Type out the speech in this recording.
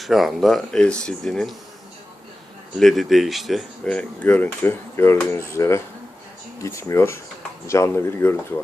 Şu anda LCD'nin LED'i değişti ve görüntü gördüğünüz üzere gitmiyor. Canlı bir görüntü var.